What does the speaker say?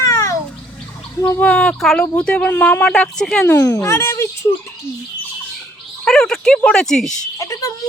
বাবা, কালো ভূতে আবার মামা ডাকছে কেন? আরে আমি ছুটকি। আরে ওটা কি পড়েছিস? এটা তো।